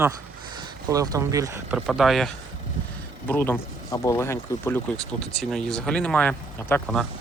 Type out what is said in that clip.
Коли автомобіль припадає брудом або легенькою пилюкою експлуатаційною, її взагалі немає, а так вона.